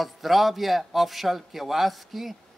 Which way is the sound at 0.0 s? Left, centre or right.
Centre.